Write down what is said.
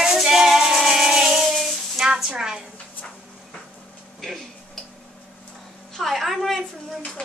Birthday! Now to Ryan. Hi, I'm Ryan from room